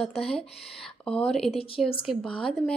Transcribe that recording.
जाता है। और ये देखिए उसके बाद मैं।